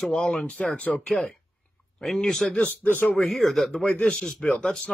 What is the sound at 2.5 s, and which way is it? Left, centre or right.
Speech, left.